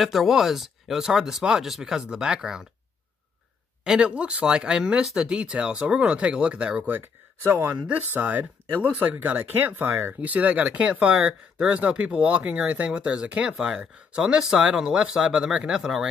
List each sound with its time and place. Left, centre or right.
0.0 s speech: centre
3.8 s speech: centre
6.9 s speech: right
7.7 s speech: right
8.0 s speech: right
10.2 s speech: right; by 16.1 s centre